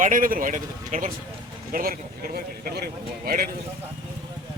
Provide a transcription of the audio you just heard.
Wide ಆಗಿದ್ರಿ, wide ಆಗಿದ್ರಿ. ಈ ಕಡೆ ಬರ್ರಿ, ಈ ಕಡೆ ಬರ್ರಿ, ಈ ಕಡೆ ಬರ್ರಿ, ಈ ಕಡೆ ಬರ್ರಿ. ವೈಡ್ ಆಗಿದ್ರಿ.